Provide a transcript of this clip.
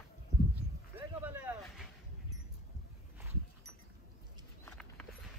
ಬೇಗ ಬಲೆ.